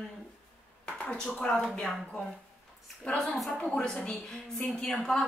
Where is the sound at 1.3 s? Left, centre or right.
Centre.